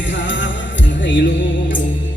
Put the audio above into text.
ทางให้ลูก